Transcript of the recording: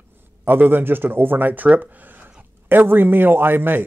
Other than just an overnight trip, every meal I make.